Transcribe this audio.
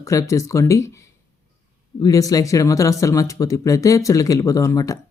Subscribe చేసుకోండి. Videos like చేయడం మాత్రం అస్సలు మర్చిపోతే. ఇప్పుడైతే ఎపిసోడ్లోకి వెళ్ళిపోదాం అనమాట.